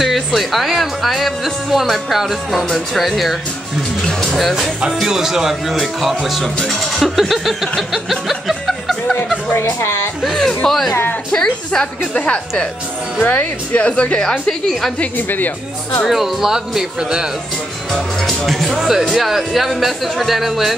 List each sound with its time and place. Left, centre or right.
0.0 s speech: centre
4.0 s speech: centre
4.4 s speech: centre
5.0 s speech: centre
6.7 s a sound: centre
9.6 s a woman's voice: left
10.3 s a woman's voice: centre
15.1 s speech: left
16.1 s speech: centre
17.9 s speech: centre
18.7 s speech: centre